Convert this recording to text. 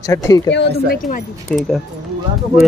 अच्छा ठीक है, ये वो दुम्बे की मादी। ठीक है। ये।